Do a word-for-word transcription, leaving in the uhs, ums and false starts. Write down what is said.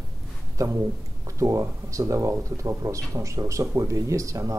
Тому, кто задавал этот вопрос, потому что русофобия есть, она.